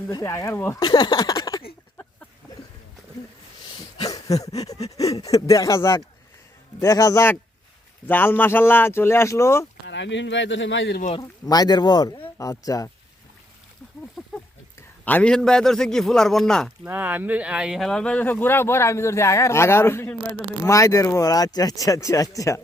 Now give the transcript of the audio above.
Agar বর। দেখা যাক, দেখা যাক। জাল মাসাল্লাহ চলে আসলো। আর আমি ভাই ধরছে মাইদের বর। মাইদের বর। আচ্ছা, আমি সেন ভাই ধরছে কি ফুলার বন্যা? না, আমি হেলাল ভাই ধরছে গুড়া বর, আমি ধরছি আগার। আগার। আমি ভাই ধরছে মাইদের বর। আচ্ছা আচ্ছা আচ্ছা আচ্ছা।